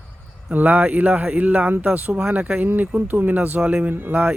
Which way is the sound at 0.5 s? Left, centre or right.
Right.